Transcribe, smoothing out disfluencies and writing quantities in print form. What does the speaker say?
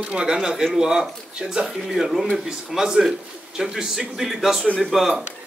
თქმა განა ღელვაა, შეძახილია ლომების ხმაზე, ჩემთვის სიკვდილი დასვენებაა.